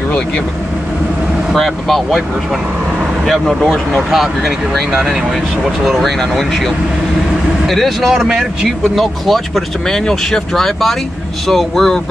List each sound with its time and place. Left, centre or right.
1.5 s speech: centre
3.3 s speech: centre